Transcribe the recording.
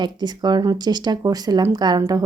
Practice করানোর চেষ্টা করছিলাম, কারণটা।